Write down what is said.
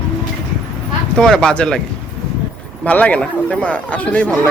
তোমার বাজে লাগে, ভাল লাগে না ফাতেমা, আসলেই ভাল লাগে।